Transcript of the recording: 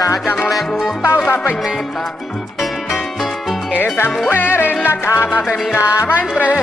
Muchacha no le gusta usar peineta. Esa mujer en la casa se miraba entre.